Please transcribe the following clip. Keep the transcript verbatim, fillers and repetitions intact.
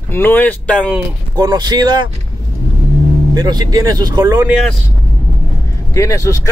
No es tan conocida, pero sí tiene sus colonias, tiene sus